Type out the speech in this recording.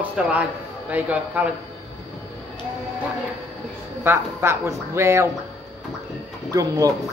Lost a life. There you go, Callum. That was real dumb luck.